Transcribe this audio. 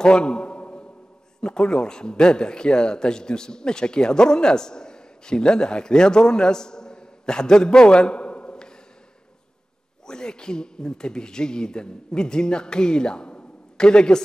نقول له: رحم بابك يا تاج الدين، ماشي هكا يهضروا الناس. كاين لا، لا، هكذا يهضروا الناس. D aḥeddad n wawal. ولكن ننتبه جيدا، mi d-yenna قيل، قيل.